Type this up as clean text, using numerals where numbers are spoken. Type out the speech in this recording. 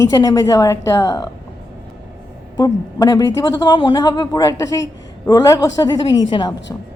নিচে নেমে যাওয়ার একটা পুরো, মানে রীতিমতো তোমার মনে হবে পুরো একটা সেই রোলার কোস্টার দিয়ে তুমি নিচে নামছো।